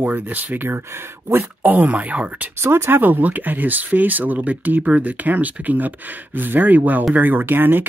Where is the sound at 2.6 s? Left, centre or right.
Right.